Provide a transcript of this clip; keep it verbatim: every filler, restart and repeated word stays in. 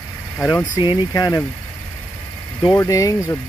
I don't see any kind of door dings or